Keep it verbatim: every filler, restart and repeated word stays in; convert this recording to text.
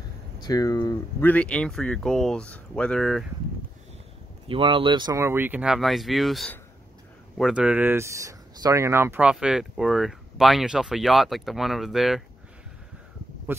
To really aim for your goals, whether you wanna live somewhere where you can have nice views, whether it is starting a nonprofit or buying yourself a yacht like the one over there. What's